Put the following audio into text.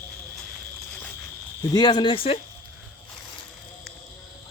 দিয়ে আছে দেখছে।